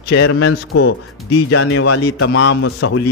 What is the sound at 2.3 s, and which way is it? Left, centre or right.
Speech, left.